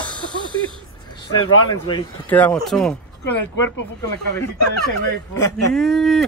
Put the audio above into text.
Seth Rollins, güey. Look at that one too. Con el cuerpo, con la cabecita de ese güey.